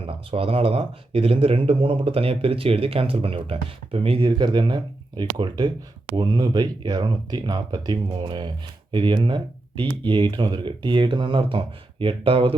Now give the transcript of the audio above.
So அதனால தான் இதுலேருந்து 2 3 மட்டும் தனியாக பிரித்து எழுதி கேன்சல் பண்ணி விட்டேன். இப்போ மீதி இருக்கிறது என்ன? Equal to 1/243. இது என்ன? T8னு வந்திருக்கு. T8ன்னு என்ன அர்த்தம்? எட்டாவது.